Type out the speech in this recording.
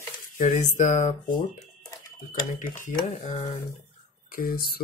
Here is the port, you connect it here, and okay, so.